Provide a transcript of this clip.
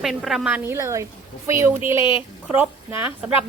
เป็นประมาณนี้เลย ฟิวส์ delay ครบนะสำหรับ